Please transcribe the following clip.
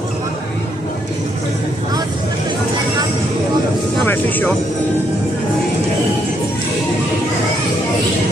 Não, mas fechou.